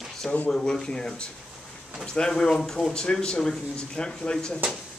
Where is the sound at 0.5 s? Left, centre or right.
Centre.